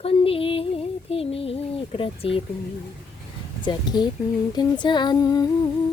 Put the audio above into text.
คนดีที่มีกระจิต จะคิดถึงฉัน